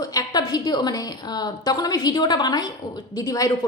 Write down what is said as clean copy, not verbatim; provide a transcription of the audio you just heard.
একটা ভিডিও মানে তখন আমি ভিডিওটা বানাই দিদিভাইয়ের উপর।